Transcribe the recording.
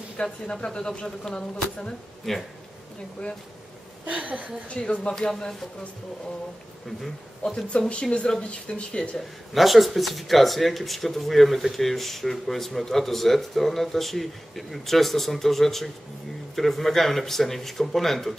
Specyfikację naprawdę dobrze wykonaną do wyceny? Nie. Dziękuję. Czyli rozmawiamy po prostu o tym, co musimy zrobić w tym świecie. Nasze specyfikacje, jakie przygotowujemy, takie już powiedzmy od A do Z, to one też i często są to rzeczy, które wymagają napisania jakichś komponentów.